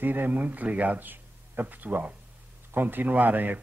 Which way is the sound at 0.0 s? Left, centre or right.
Right.